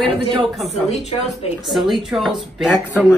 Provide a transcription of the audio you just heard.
Where did the dough come from? Solitro's Bakery. Solitro's Bakery. Excellent.